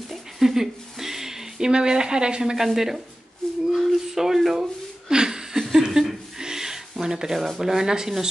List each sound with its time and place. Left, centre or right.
0.4 s speech: centre
2.5 s speech: centre
3.7 s a sound: centre
5.1 s chuckle: centre
7.3 s speech: centre